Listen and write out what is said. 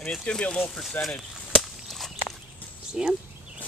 I mean, it's going to be a low percentage. See him?